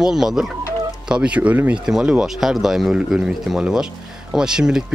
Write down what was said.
Olmadı. Tabii ki ölüm ihtimali var. Her daim ölüm ihtimali var. Ama şimdilik bir